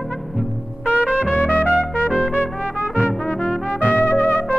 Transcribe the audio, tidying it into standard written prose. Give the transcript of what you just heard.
(no speech)